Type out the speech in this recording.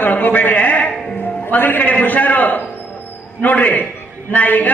ಕಳ್ಕೊಬೇಡ್ರಿ, ಮಗನ ಕಡೆ ಹುಷಾರು ನೋಡ್ರಿ. ನಾ ಈಗ.